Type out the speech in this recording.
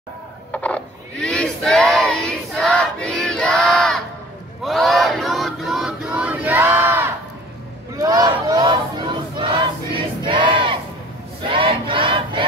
Είστε η σαπίλα όλου του ντουνιά, πλόκο στους φασιστές σε κάθε.